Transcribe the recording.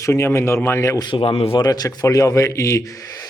Usuniemy, normalnie usuwamy woreczek foliowy i